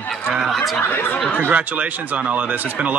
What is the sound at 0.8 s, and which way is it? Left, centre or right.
Speech, left.